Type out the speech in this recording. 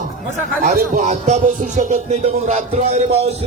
अरे आता बसू शकत नाही तर मग रात्र आहे रे बाबा.